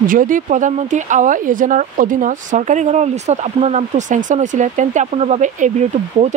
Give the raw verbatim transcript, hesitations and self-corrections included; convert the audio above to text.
যদি প্ৰধানমন্ত্ৰী আৱাস যোজনাৰ অধীনত চৰকাৰী ঘৰৰ লিষ্টত আপোনাৰ নামটো চেংচন হৈছিলে, তেন্তে আপোনাৰ বাবে এই ভিডিঅ'টো বহুত।